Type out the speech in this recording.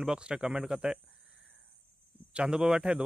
ᱵᱚᱠᱥ ᱨᱮ ᱠᱚᱢᱮᱱᱴ ᱠᱟᱛᱮ ᱪᱟᱸᱫᱳ ᱵᱟᱵᱟ ᱴᱷᱮᱱ᱾